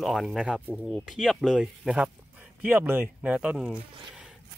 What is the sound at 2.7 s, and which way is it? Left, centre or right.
Speech, right.